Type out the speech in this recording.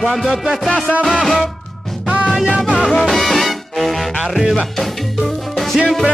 Cuando tú estás abajo, allá abajo, arriba, siempre.